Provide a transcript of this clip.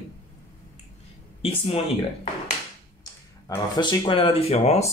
X moins y. Alors فاش يكون la différence.